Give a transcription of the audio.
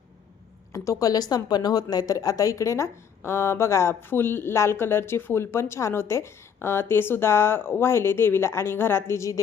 तो कलश संपन्न होत नाही. तर आता इकडे ना बघा फुल, लाल कलरचे फूल पण छान होते, ते सुद्धा वाहिले देवीला. आणि घरातली जी